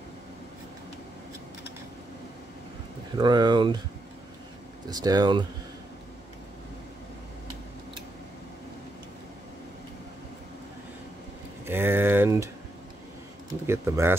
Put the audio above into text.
Head around, this down. And let me get the mask.